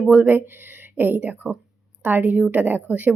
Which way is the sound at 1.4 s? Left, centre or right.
Centre.